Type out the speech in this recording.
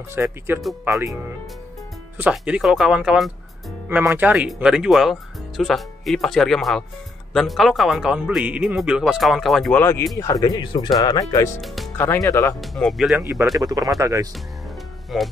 Saya pikir tuh paling susah. Jadi kalau kawan-kawan memang cari, nggak ada yang jual, susah. Ini pasti harga mahal. Dan kalau kawan-kawan beli ini mobil, pas kawan-kawan jual lagi, ini harganya justru bisa naik guys. Karena ini adalah mobil yang ibaratnya batu permata guys.